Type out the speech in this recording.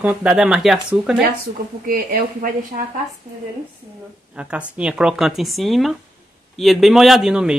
Quantidade é mais de açúcar, né? De açúcar, porque é o que vai deixar a casquinha dele em cima. A casquinha crocante em cima e ele bem molhadinho no meio.